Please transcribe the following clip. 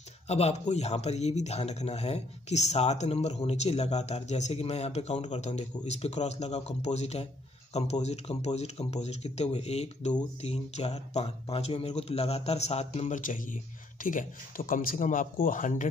अब आपको यहाँ पर ये भी ध्यान रखना है कि 7 नंबर होने चाहिए लगातार। जैसे कि मैं यहाँ पे काउंट करता हूँ, देखो इस पर क्रॉस लगाओ, कंपोजिट है, composite composite composite, कितने हुए 1 2 3 4 5, पाँचवें मेरे को तो लगातार 7 नंबर चाहिए, ठीक है। तो कम से कम आपको 100।